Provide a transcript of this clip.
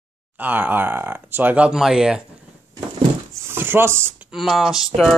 Alright. So I got my Thrustmaster.